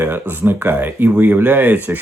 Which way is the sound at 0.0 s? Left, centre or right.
Right.